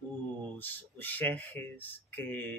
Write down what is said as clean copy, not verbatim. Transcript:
Os xejes que.